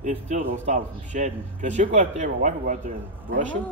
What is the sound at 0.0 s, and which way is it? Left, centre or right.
Speech, right.